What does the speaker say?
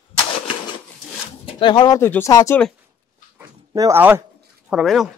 Đây, hót thử chú sao trước này. Đây áo ơi, hót ở mấy đâu.